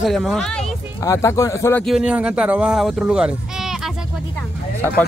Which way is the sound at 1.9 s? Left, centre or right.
Centre.